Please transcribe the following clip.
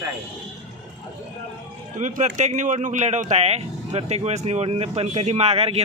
आहे. तुम्ही प्रत्येक निवडणूक लढवताय, प्रत्येक वेळेस निवडणूक, पण कधी माघार घेत.